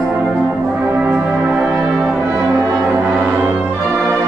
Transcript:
(no speech)